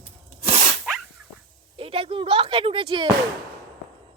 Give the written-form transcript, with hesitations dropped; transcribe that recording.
এটা একদম রকেট উঠেছে।